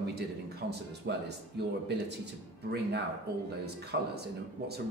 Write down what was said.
We did it in concert as well, is your ability to bring out all those colours in what's a